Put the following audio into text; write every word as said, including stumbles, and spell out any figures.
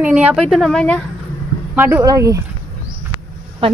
Ini apa itu namanya? Madu lagi.